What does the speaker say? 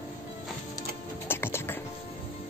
Чака-чака.